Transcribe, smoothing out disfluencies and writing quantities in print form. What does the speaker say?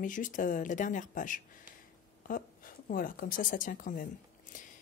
Juste la dernière page. Hop, voilà, comme ça, ça tient quand même.